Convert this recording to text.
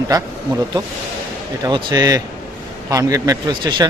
মূলত এটা হচ্ছে ফার্মগেট মেট্রো স্টেশন।